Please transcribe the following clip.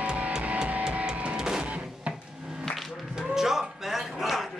Jump, man, come on.